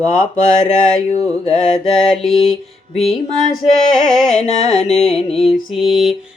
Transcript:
ದ್ವಾಪರ ಯುಗದಲ್ಲಿ ಭೀಮಸೇನನೆನಿಸಿ.